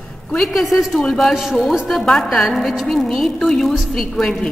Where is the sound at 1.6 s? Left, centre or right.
Centre.